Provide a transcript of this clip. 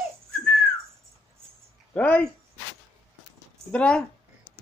ఏయ్ ఇద్దరా.